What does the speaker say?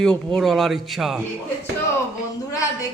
ওপরওয়ালার ইচ্ছা। দেখেছো বন্ধুরা?